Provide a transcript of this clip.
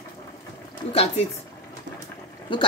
Look at it. Look.